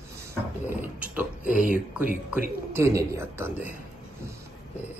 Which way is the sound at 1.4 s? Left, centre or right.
Left.